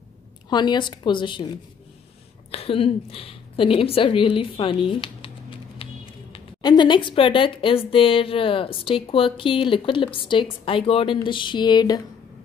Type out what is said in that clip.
Horniest Position. The names are really funny. And the next product is their Stay Quirky liquid lipsticks. I got in the shade.